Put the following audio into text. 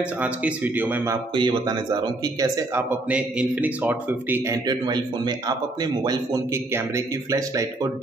आज की इस वीडियो में मैं आपको ये बताने जा रहा हूँ कि कैसे आप अपने Infinix Hot 50 Android mobile phone में आप अपने मोबाइल फ़ोन के कैमरे की फ्लैश लाइट को